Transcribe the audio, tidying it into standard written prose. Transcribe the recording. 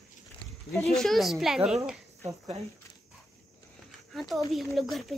Rishu's Planet. Subscribe. हाँ तो अभी हम लोग घर पे।